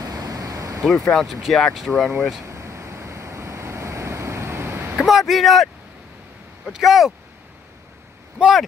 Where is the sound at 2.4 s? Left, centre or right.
Right.